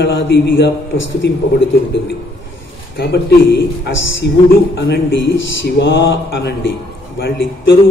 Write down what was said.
కళాదేవిగా ప్రస్తుతింపబడుతుంటుంది. కాబట్టి ఆ శివుడు అనండి, శివా అనండి, వాళ్ళిద్దరూ.